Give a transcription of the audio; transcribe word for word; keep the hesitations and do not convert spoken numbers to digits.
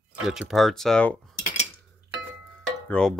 Get your parts out. Your old